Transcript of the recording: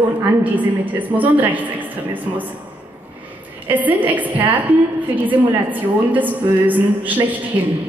Antisemitismus und Rechtsextremismus. Es sind Experten für die Simulation des Bösen schlechthin.